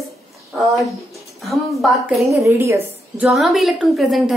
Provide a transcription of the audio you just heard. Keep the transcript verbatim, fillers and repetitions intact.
आ, हम बात करेंगे रेडियस, जहां भी इलेक्ट्रॉन प्रेजेंट है।